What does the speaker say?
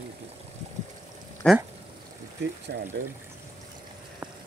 Hah? Dik, sing ada.